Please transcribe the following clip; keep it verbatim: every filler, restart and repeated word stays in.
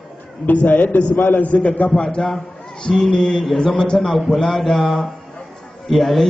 Bisa yadda su malam suka kafa ta, shine ya zama tana kula da iyalan.